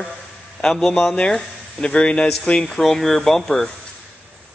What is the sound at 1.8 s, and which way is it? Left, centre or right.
Speech, left.